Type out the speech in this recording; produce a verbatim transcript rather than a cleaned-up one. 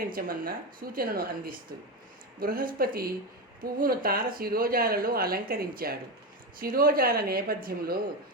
అలంకరించమన్న సూచనను అందిస్తూ. బృహస్పతి పువ్వును తార శిరోజాలలో అలంకరించాడు. శిరోజాల నేపథ్యంలో.